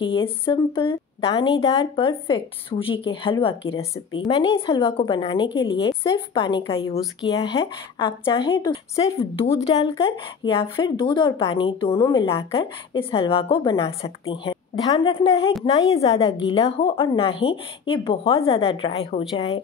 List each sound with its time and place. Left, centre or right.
0.0 s a woman's voice: centre